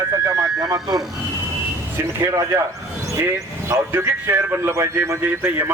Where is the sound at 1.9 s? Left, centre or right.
Right.